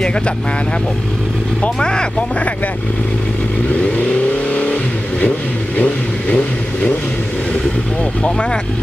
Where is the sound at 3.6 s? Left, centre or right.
Left.